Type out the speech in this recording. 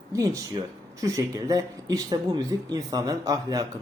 Linç yiyor. Şu şekilde, işte bu müzik insanların ahlakını